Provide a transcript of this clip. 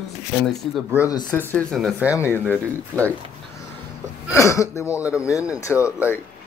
And they see the brothers, sisters, and the family in there, dude. Like, they won't let them in until, like,